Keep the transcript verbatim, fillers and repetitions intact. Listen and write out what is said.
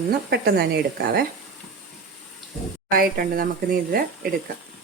ഒന്ന് പെട്ടെന്ന് തന്നെ എടുക്കാവേ. ആയിട്ടുണ്ട്, നമുക്കിനി ഇത് എടുക്കാം.